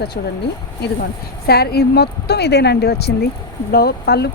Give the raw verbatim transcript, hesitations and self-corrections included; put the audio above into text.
చూడండి, ఇదిగోండి శారీ. ఇది మొత్తం ఇదేనండి వచ్చింది. బ్లౌ పళ్ళు.